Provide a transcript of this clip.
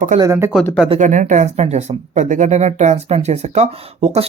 లేదంటే కొద్ది పెద్ద కంటైనర్ ట్రాన్స్ప్లాంట్ చేస్తాం. పెద్ద కంటైనర్ ట్రాన్స్ప్లాంట్ చేశాక ఒక